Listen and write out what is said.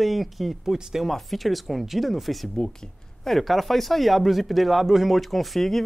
Que, putz, tem uma feature escondida no Facebook. Velho, o cara faz isso aí, abre o zip dele lá, abre o remote config e